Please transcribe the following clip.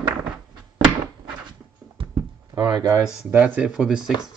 Alright guys, that's it for the 6th